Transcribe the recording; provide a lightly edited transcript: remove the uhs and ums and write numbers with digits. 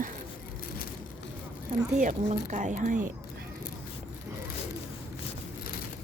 ทำที่ออกกำลังกายให้